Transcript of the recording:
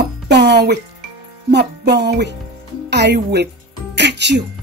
Mabanwe, Mabanwe, I will catch you.